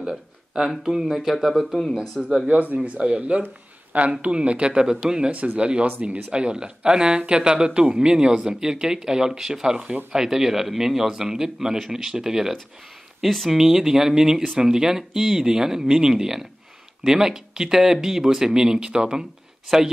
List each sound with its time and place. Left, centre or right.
0.6 s speech: centre
2.2 s speech: right
5.3 s speech: right